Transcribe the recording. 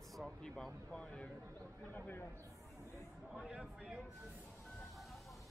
Soggy Vampire.